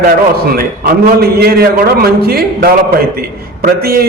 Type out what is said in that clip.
వస్తుంది. అందువల్ల ఈ ఏరియా కూడా మంచి డెవలప్ అయింది. ప్రతి